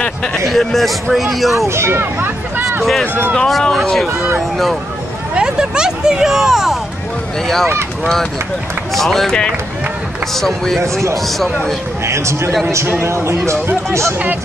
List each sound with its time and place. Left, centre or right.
0.5 s speech: centre
1.7 s speech: right
3.3 s speech: centre
5.3 s speech: centre
8.9 s speech: centre
10.3 s speech: centre
10.8 s speech: right
11.2 s speech: centre
12.1 s speech: right